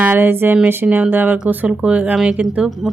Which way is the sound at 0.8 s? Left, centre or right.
Right.